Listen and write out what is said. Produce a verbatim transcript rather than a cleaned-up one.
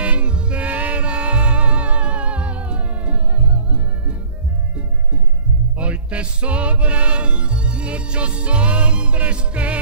Entera. Hoy te sobran muchos hombres que